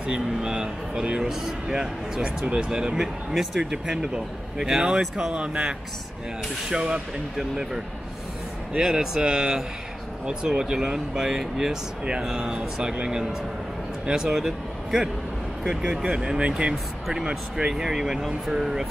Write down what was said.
Team for the Euros. Yeah. Just 2 days later. Mr. Dependable. They can always call on Max to show up and deliver. Yeah, that's also what you learn by years of cycling, and yeah, so I did. Good. Good, good, good. And then came pretty much straight here. You went home for a